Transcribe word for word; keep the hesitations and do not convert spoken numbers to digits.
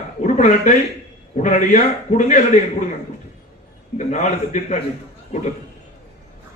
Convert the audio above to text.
உறுப்பினர் அட்டை உடனடியா கொடுங்க, இல்லாட்டி எங்களுக்கு கொடுங்க, நாங்க கொடுத்து. இந்த நாலு சப்ஜெக்ட் தான் இன்னைக்கு கூட்டத்தில்.